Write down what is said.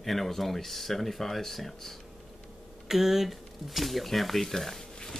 And it was only 75 cents. Good deal. Can't beat that.